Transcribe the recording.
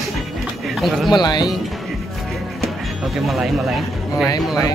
Mangkuk malai. Oke, malai, malai. Malai, malai.